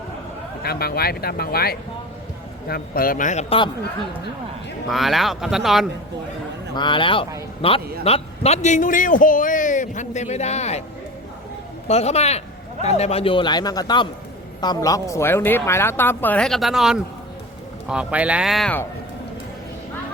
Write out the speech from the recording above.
พี่ตั้มบังไว้พี่ตั้มบังไว้ ตั้มเปิดมาให้กับต้อม มาแล้วกัปตันออน มาแล้วน็อตน็อตน็อตยิงลูกนี้โอ้โห พันเต็มไม่ได้ เปิดเข้ามาตันไดบอลอยู่ไหลมากับต้อมต้อมล็อกสวยตรงนี้ไปแล้วต้อมเปิดให้กัปตันออน ออกไปแล้ว